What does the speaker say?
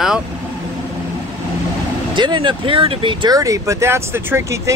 Out. Didn't appear to be dirty, but that's the tricky thing.